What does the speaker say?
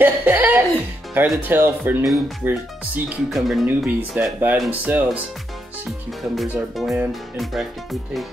Hard to tell for sea cucumber newbies that by themselves, sea cucumbers are bland and practically tasteless.